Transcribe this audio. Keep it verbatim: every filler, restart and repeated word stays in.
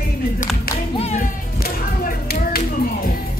In different languages, but how do I learn them all?